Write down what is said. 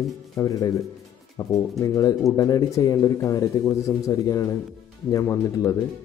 അവരുടേത്. അപ്പോൾ നിങ്ങൾ ഉടനടി ചെയ്യേണ്ട ഒരു കാര്യത്തെക്കുറിച്ച് സംസാരിക്കാനാണ് ഞാൻ വന്നിട്ടുള്ളത്.